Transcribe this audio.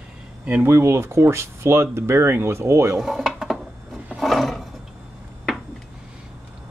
And we will of course flood the bearing with oil.